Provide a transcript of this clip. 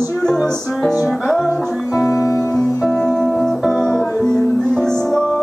You to assert your boundaries, but in this